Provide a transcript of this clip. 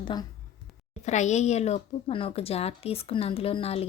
fry అయ్యేలోపు మనం ఒక జార్ తీసుకుని అందులో 4